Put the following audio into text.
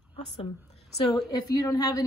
Awesome. So if you don't have any